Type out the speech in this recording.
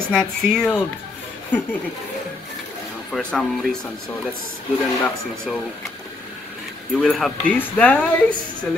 It's not sealed for some reason. So let's do the unboxing. So you will have these dice. So